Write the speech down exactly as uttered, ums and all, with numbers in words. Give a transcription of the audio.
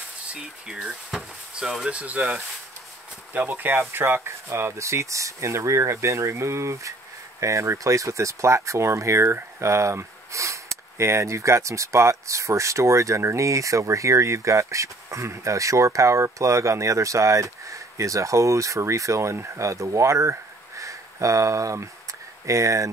Seat here. So this is a double cab truck. Uh, the seats in the rear have been removed and replaced with this platform here. Um, and you've got some spots for storage underneath. Over here you've got a shore power plug. On the other side is a hose for refilling uh, the water. Um, and